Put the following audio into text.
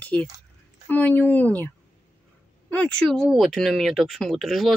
Манюня. Ну чего ты на меня так смотришь?